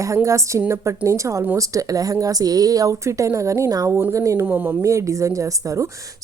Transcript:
లెహంగాస్ చిన్నప్పటి నుంచి ఆల్మోస్ట్ లెహంగాస్ ఏ అవుట్ఫిట్ అయినా కానీ నా ఓన్గా నేను మా మమ్మీ డిజైన్ చేస్తారు.